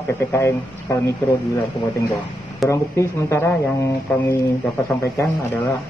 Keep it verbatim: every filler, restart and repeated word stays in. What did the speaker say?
P P K M skala mikro di wilayah Kabupaten Gowa. Barang bukti sementara yang kami dapat sampaikan adalah